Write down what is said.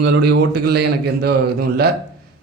உங்களுடைய ஓட்டுகளில் எனக்கு எந்த இதுவும் இல்லை.